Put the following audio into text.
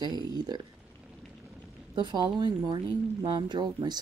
Day either. The following morning, Mom drove my